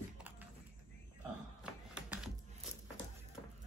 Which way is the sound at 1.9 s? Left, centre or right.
Centre.